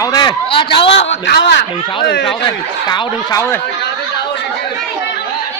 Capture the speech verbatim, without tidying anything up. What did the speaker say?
Thế. À, cháu à, cao à? Đường sáu, đường sáu đây. Cao đường sáu đây.